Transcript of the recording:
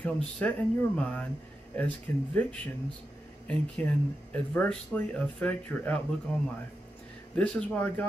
Become set in your mind as convictions and can adversely affect your outlook on life. This is why God